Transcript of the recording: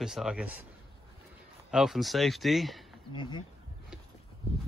I guess. Health and safety.